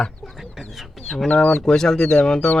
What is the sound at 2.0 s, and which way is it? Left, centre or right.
Speech, left.